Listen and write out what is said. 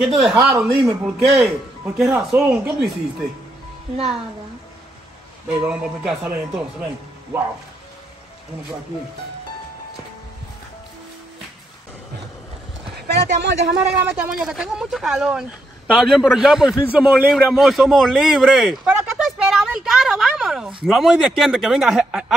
¿Qué te dejaron? Dime, ¿por qué? ¿Por qué razón? ¿Qué tú hiciste? Nada. Ven, vamos para mi casa, ven entonces, ven. Wow. Vamos por aquí. Espérate, amor, déjame arreglarme este moño que tengo mucho calor. Está bien, pero ya por fin somos libres, amor, somos libres. ¿Pero qué tú esperabas el carro? Vámonos. No vamos a ir de aquí antes que venga.